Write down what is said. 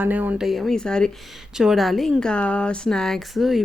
ఉంటాయేమో ఈసారి చూడాలి. ఇంకా స్నాక్స్.